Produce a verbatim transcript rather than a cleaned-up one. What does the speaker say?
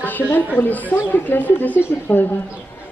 Cheval pour les cinq classés de cette épreuve.